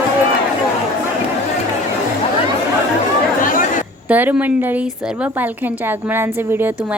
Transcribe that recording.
तर मंडळी, सर्व पालख्यांच्या आगमनांचे व्हिडिओ तुम्हाला.